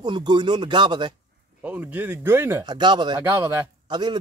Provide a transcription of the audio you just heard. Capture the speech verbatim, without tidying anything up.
Una goynoona gaabade. Oo un geedi goyna. Ha gaabade. Hagaabade. Adina.